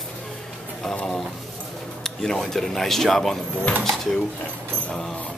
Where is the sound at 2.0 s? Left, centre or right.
Centre.